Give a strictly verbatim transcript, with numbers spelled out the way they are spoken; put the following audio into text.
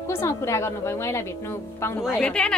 कोसँग कुरा गर्नुभयो? उहाँलाई भेट्नु पाउनु भयो? भेटेन।